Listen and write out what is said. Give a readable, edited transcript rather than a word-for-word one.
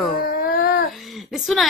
Nessuna.